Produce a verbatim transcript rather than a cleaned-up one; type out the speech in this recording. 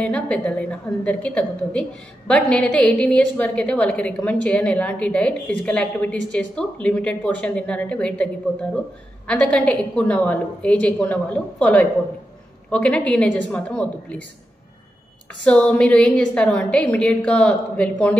పెద్దలైనా అందరికీ తగ్గుతుంది. బట్ నేనైతే ఎయిటీన్ ఇయర్స్ వరకు అయితే వాళ్ళకి రికమెండ్ చేయను ఎలాంటి diet. Physical activities చేస్తూ లిమిటెడ్ పోర్షన్ తిన్నారంటే వెయిట్ తగ్గిపోతారు. అంతకంటే ఎక్కువ ఉన్న వాళ్ళు, ఏజ్ ఎక్కువ ఉన్న వాళ్ళు ఫాలో అయిపోండి, ఓకేనా? టీనేజర్స్ మాత్రం వద్దు ప్లీజ్. సో మీరు ఏం చేస్తారు అంటే ఇమీడియట్గా వెళ్ళిపోండి.